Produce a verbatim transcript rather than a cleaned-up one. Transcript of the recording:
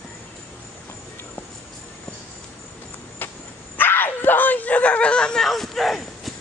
I'm going to Gorilla Mountain!